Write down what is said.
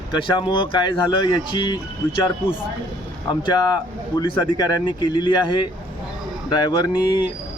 कशामुळं काय झालं याची विचारपूस आमच्या पोलीस अधिकाऱ्यांनी केलेली आहे. ड्रायव्हरनी.